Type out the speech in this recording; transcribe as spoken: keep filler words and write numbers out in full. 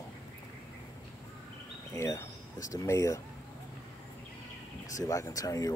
Yeah, it's the mayor. Let's see if I can turn you